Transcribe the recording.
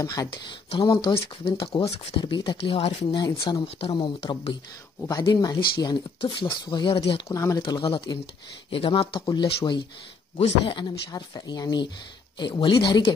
حد، طالما انت واثق في بنتك وواثق في تربيتك ليها وعارف انها انسانه محترمه ومتربيه. وبعدين معلش يعني الطفلة الصغيرة دي هتكون عملت الغلط إمتى؟ يا جماعة اتقوا الله شوية. جوزها أنا مش عارفه يعني والدها رجع.